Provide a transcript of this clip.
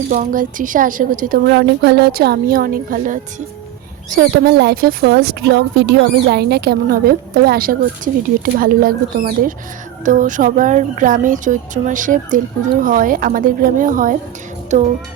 বঙ্গাল তৃষা। আশা করছি তোমরা অনেক ভালো আছো, আমিও অনেক ভালো আছি। সো এটা আমার লাইফে first blog video, আমি জানি না কেমন হবে, তবে আশা করছি ভিডিওটি ভালো লাগবে তোমাদের। তো সবার গ্রামে চৈত্র মাসে তেল পুজো হয়, আমাদের গ্রামেও হয়। তো।